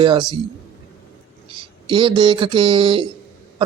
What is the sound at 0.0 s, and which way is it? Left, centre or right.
Mantra, centre.